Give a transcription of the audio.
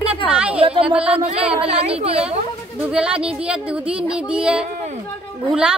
প্রায় এবেলা দিলে এবেলা নিয়ে দিয়ে, দুবেলা নিয়ে দিয়ে, দুদিন নিয়ে দিয়ে ঘুলা।